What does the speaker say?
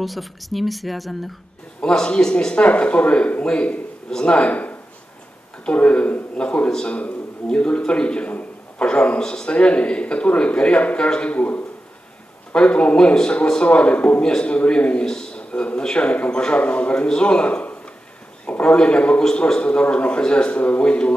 Вопросов, с ними связанных. У нас есть места, которые мы знаем, которые находятся в неудовлетворительном пожарном состоянии и которые горят каждый год. Поэтому мы согласовали по месту и времени с начальником пожарного гарнизона. Управление благоустройства дорожного хозяйства выделило.